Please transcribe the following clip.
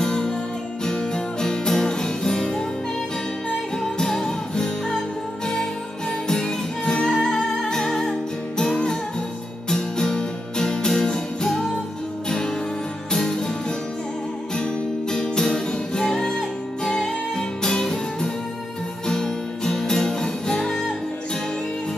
甘い匂いが止めないほど溢れる涙。強く泣いてつぶやいてみる。新しい。